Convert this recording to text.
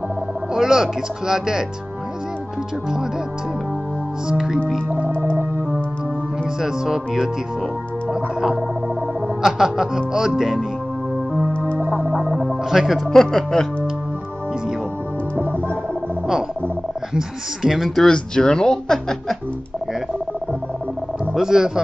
Oh look, it's Claudette. Why does he have a picture of Claudette too? This is creepy. He says so beautiful. What the hell? Oh, Danny. I like it. He's evil. Oh, I'm skimming through his journal? Okay. What is it if